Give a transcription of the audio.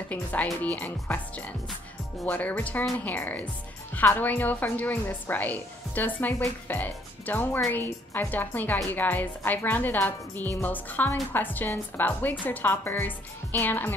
Anxiety and questions. What are return hairs? How do I know if I'm doing this right? Does my wig fit? Don't worry, I've definitely got you guys. I've rounded up the most common questions about wigs or toppers, and I'm